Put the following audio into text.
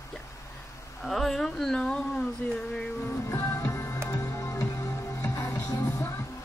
Yeah. Oh, I don't know how to see that very well.